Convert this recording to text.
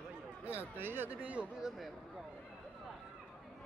哎呀，等一下，那边有没有人买？不知道。